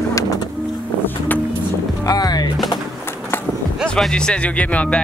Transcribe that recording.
All right. Spongy says you'll get me on back.